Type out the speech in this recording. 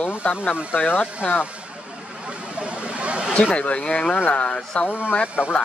485 TS ha. Chiếc này bề ngang nó là 6 m đổ lại.